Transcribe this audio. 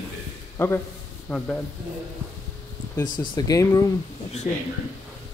Okay, not bad. This is the game room. Your game room.